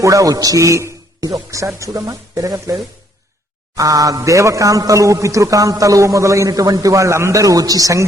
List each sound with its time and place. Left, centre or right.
0.0 s a man's voice: right
3.8 s a man's voice: right